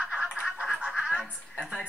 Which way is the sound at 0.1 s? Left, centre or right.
Centre.